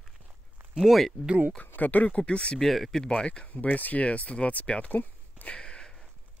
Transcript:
Мой друг, который купил себе питбайк BSE 125,